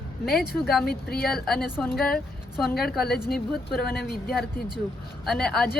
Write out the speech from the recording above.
મેં છું ગામિત પ્રિયલ અને સોનગઢ કોલેજની ભૂતપૂર્વના વિદ્યાર્થી છું અને આજે.